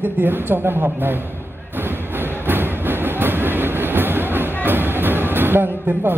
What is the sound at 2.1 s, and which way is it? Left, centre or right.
Train, right.